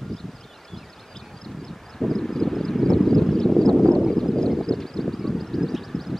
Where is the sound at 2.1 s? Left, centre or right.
Centre.